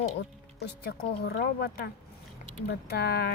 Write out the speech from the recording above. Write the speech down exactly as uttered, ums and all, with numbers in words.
Ось такого робота. Бота.